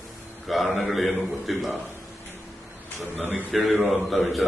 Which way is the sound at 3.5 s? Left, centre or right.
Centre.